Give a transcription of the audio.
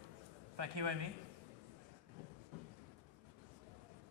Thank you, Amy.